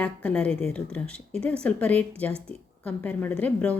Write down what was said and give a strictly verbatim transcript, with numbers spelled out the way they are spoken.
Black colour ಇದೆ ರುದ್ರಾಕ್ಷಿ. ಇದು ಸ್ವಲ್ಪ ರೇಟ್ ಜಾಸ್ತಿ ಕಂಪೇರ್ ಮಾಡಿದ್ರೆ ಬ್ರೌನ್.